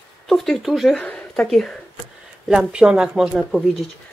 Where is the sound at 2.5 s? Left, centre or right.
Centre.